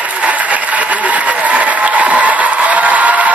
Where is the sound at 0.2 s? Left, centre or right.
Right.